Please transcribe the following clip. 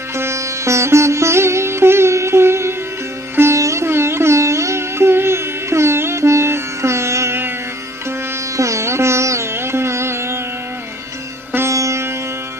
(no speech)